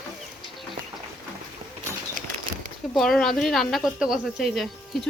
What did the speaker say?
বড় রাঁধুনি রান্না করতে বসেছে, এই যে কিছু।